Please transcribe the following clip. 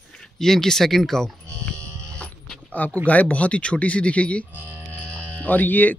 ये इनकी second cow. आपको गाय बहुत ही छोटी सी दिखेगी और ये।